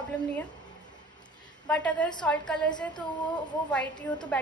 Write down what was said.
Problem नहीं है, but अगर सॉल्ट कलर्स है तो वो वाइट ही हो तो।